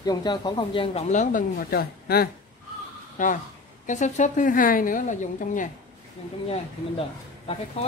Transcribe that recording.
Dùng cho khoảng không gian rộng lớn bên ngoài trời ha. Rồi cái xếp xếp thứ hai nữa là dùng trong nhà. Dùng trong nhà thì mình đợi là cái khối.